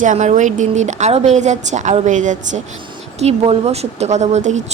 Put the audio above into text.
যে আমার ওয়েট দিন দিন আরও বেড়ে যাচ্ছে, আরও বেড়ে যাচ্ছে। কি বলবো, সত্যি কথা বলতে কি।